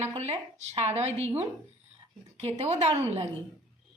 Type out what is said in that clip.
করলে স্বাদ হয় দ্বিগুণ, খেতেও দারুণ লাগে।